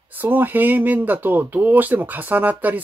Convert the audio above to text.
その平面だとどうしても重なったり